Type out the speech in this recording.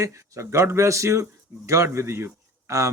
So God bless you, God with you.